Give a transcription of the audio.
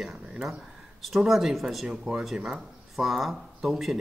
ရမယ်နော်။ စတုတ္ထကြိမ် function ကိုခေါ်တဲ့အချိန်မှာ var 3ဖြစ်နေ။